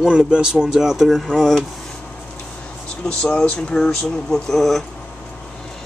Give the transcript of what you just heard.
One of the best ones out there. Let's get a size comparison with.